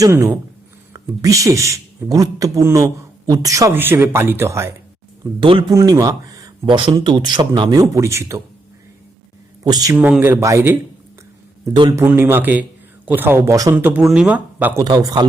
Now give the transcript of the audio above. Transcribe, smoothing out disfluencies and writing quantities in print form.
জন্য বিশেষ গুরুত্বপূর্ণ উৎসব হিসেবে পালিত হয়। দোল পূর্ণিমা বসন্ত উৎসব নামেও পরিচিত। পশ্চিমবঙ্গের বাইরে দোল পূর্ণিমাকে কোথাও বসন্ত পূর্ণিমা বা কোথাও।